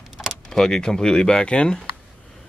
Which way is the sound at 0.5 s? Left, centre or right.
Centre.